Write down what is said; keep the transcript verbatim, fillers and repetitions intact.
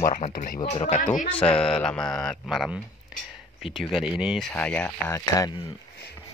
Warahmatullahi wabarakatuh. Selamat malam. Video kali ini saya akan.